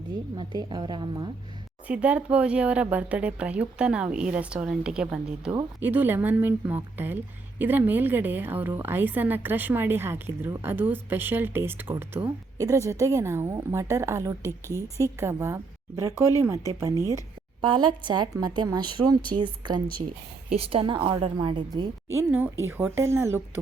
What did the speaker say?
ಮತ್ತು ಅವರ ಅಮ್ಮ. ಸಿದ್ಧಾರ್ಥ್ ಬೌಜಿ ಅವರ ಬರ್ತ್ಡೇ ಪ್ರಯುಕ್ತ ನಾವು ಈ ರೆಸ್ಟೋರೆಂಟಿಗೆ ಬಂದಿದ್ದು. ಇದು lemon mint mocktail. ಇದರ ಮೇಲ್ಗಡೆ ಅವರು ಐಸನ್ನು ಕ್ರಷ್ ಮಾಡಿ ಹಾಕಿದ್ರು, ಅದು ಸ್ಪೆಷಲ್ ಟೇಸ್ಟ್ ಕೊಡ್ತು. ಇದರ ಜೊತೆಗೆ ನಾವು ಮಟರ್ ಆಲೂ ಟಿಕ್ಕಿ, ಸೀಖ್ ಕಬಾಬ್, ಬ್ರಕೋಲಿ ಮತ್ತು ಪನೀರ್, ಪಾಲಕ್ ಚಾಟ್ ಮತ್ತು mushroom cheese crunchy ಇಷ್ಟನ್ನು ಆರ್ಡರ್ ಮಾಡಿದ್ವಿ. ಇನ್ನು ಈ ಹೋಟೆಲ್ನ ಲುಕ್.